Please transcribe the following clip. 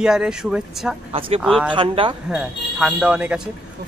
ইয়ারের শুভেচ্ছা। আজকে প্রচুর ঠান্ডা। হ্যাঁ, ঠান্ডা অনেক আছে।